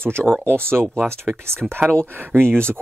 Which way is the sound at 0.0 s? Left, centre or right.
Right.